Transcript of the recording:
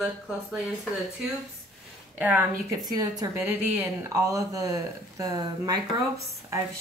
Look closely into the tubes. You could see the turbidity in all of the microbes. I've